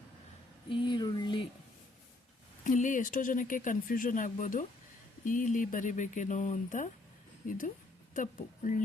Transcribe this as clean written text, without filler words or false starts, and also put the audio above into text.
ಈರುಳ್ಳಿ. ಇಲ್ಲಿ ಎಷ್ಟೋ ಜನಕ್ಕೆ ಕನ್ಫ್ಯೂಷನ್ ಆಗ್ಬೋದು, ಈಲಿ ಬರಿಬೇಕೇನೋ ಅಂತ. ಇದು ತಪ್ಪು.